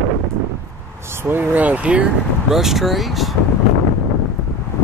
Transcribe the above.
Swing around here, brush trays.